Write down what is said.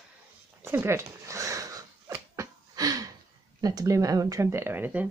So good. Not to blow my own trumpet or anything.